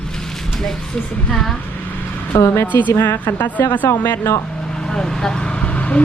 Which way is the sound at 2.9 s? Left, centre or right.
Left.